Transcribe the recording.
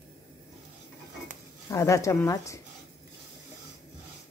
आधा चम्मच।